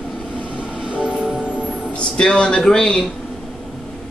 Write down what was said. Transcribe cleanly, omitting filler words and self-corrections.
Still in the green.